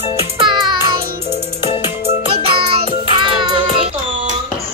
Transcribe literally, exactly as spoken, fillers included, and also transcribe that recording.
Hi! Hi guys! Hi! Tongs.